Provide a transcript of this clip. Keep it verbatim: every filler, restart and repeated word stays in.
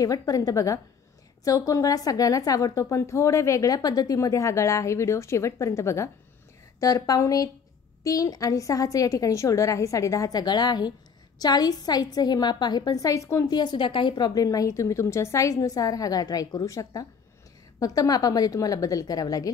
शेवटपर्यंत बघा. चौकोन गळा सगळ्यांनाच आवडतो, पण थोड्या वेगळ्या पद्धतीमध्ये हा गळा आहे. व्हिडिओ शेवटपर्यंत बघा. तर पावणे तीन आणि सहाचं या ठिकाणी शोल्डर आहे, साडेदहाचा गळा आहे, चाळीस साईजचं हे माप आहे, पण साईज कोणती असू द्या काही प्रॉब्लेम नाही, तुम्ही तुमच्या साईजनुसार हा गळा ट्राय करू शकता, फक्त मापामध्ये तुम्हाला बदल करावा लागेल.